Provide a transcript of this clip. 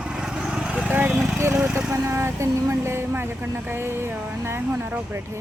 तिथं ॲडमिट केलं होतं, पण त्यांनी म्हणले माझ्याकडनं काही नाही होणार ऑपरेट हे.